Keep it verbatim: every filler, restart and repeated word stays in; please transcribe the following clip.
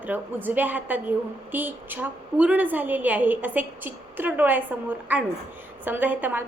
उजव्या हातात घेऊन ती इच्छा पूर्ण झालेली आहे असे एक चित्र डोळ्यासमोर आणून, समजा हे तमाल.